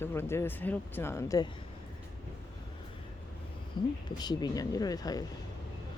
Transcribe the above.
그런데 새롭진 않은데, 112년 1월 4일.